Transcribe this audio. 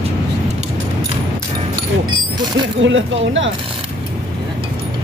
Oh, nagulat pa una.